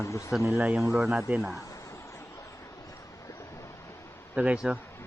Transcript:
Gusto nila yung lure natin ah. Ito guys oh.